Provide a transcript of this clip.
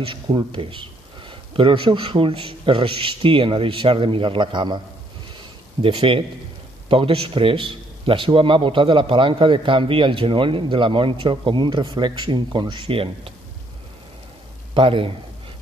Disculpes, però els seus ulls es resistien a deixar de mirar la cama. De fet, poc després, la seva mà botà de la palanca de canvi al genoll de la monja com un reflex inconscient. Pare,